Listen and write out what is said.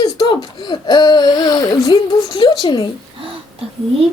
Стоп! Він був включений. Так.